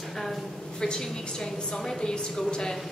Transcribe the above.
For 2 weeks during the summer, they used to go to